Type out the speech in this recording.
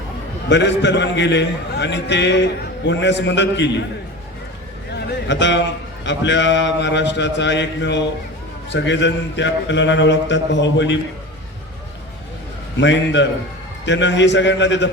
बरेच पैलवान गेले आणि ते बोलण्यास मदत केली. आता आपल्या महाराष्ट्राचा एकमेव, सगळेजण त्या पैलवानांना ओळखतात, बाहुबली महेंदर, त्यांना ही सगळ्यांना तिथं.